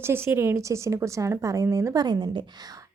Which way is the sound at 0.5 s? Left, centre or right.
Right.